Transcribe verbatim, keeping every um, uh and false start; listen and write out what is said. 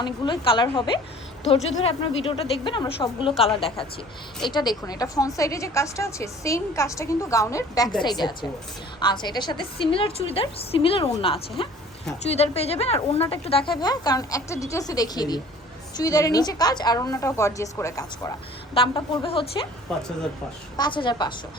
অনেকগুলোই কালার হবে, ধৈর্য ধরে আপনার ভিডিওটা দেখবেন, আমরা সবগুলো কালার দেখাচ্ছি। এটা দেখুন, এটা ফ্রন্ট সাইডে যে কাজটা আছে সেম কাজটা কিন্তু গাউনের ব্যাক সাইডে আছে। আচ্ছা, এটার সাথে সিমিলার চুড়িদার, সিমিলার ওড়না আছে। হ্যাঁ, হ্যাঁ। চুড়িদার পেয়ে যাবেন। আর ওড়নাটা একটু দেখাই ভাইয়া, কারণ একটা ডিটেলসে দেখিয়ে দিই। চুড়িদারের নিচে কাজ আর ওড়নাটাও গর্জিয়াস করে কাজ করা। দামটা পড়বে হচ্ছে পাঁচ হাজার পাঁচশো। পাঁচ হাজার পাঁচশো।